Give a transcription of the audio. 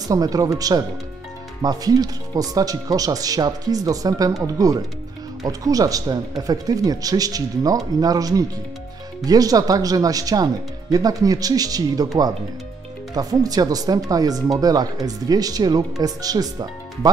11-metrowy przewód. Ma filtr w postaci kosza z siatki z dostępem od góry. Odkurzacz ten efektywnie czyści dno i narożniki. Wjeżdża także na ściany, jednak nie czyści ich dokładnie. Ta funkcja dostępna jest w modelach S200 lub S300.